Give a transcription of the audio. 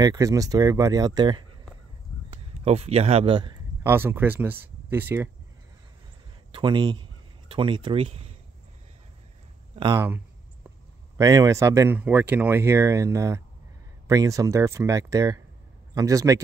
Merry Christmas to everybody out there. Hope you have a awesome Christmas this year, 2023. But anyways, I've been working over here and bringing some dirt from back there. I'm just making